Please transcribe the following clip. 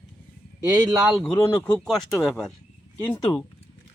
এই লাল ঘুরোনো খুব কষ্ট ব্যাপার, কিন্তু।